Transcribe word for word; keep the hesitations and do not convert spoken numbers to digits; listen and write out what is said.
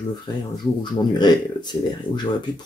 Je le ferai un jour où je m'ennuierai euh, sévère et où j'aurai plus de